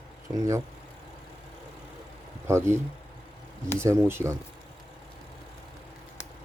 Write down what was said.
속력 곱하기 2세모 시간.